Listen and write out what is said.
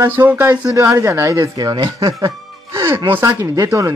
紹介するあれじゃないですけどね。もう先に出とるん。